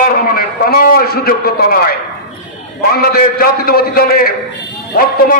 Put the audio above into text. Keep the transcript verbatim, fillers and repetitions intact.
রহমানের তনয়, সুযোগ্য তনয়, বাংলাদেশ জাতীয়তাবাদী দলের বর্তমান।